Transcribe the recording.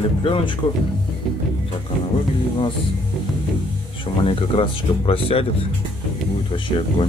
Пленочку. Так она выглядит у нас. Еще маленькая красочка просядет. Будет вообще огонь.